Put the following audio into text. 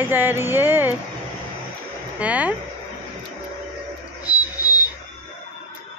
जा रही है, हैं?